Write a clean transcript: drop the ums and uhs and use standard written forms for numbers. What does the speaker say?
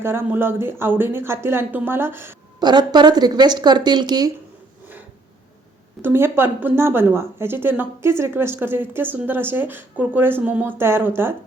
करा. मुलं अगदी आवडीने खातील आणि तुम्हाला परत परत रिक्वेस्ट करतील की तुम्ही हे पुन्हा बनवा, याची ते नक्कीच रिक्वेस्ट करतील. इतके सुंदर असे कुरकुरे मोमो तयार होतात.